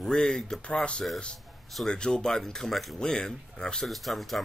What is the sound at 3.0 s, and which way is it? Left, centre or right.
Speech, centre.